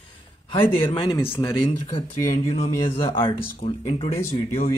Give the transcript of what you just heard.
Hi there, my name is Narendra Khatri and you know me as the Art School. In today's video, we